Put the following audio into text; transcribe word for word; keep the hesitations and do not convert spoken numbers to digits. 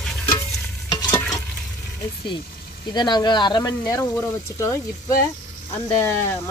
அரிசி இதை நாங்கள் அரை மணி நேரம் ஊற வச்சுட்டோம். இப்போ அந்த.